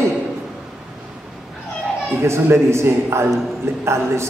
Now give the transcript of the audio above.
Y Jesús le dice al